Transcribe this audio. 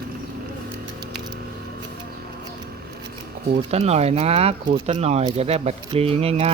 ขูดซะหน่อยนะ ขูดซะหน่อยจะได้บัดกรีง่ายๆ